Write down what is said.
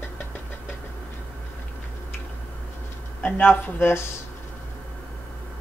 Enough of this.